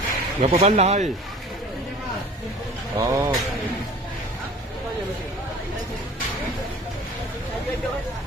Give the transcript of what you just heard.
Berapa balah air? Oh.